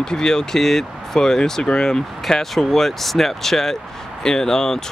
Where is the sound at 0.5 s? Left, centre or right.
Centre.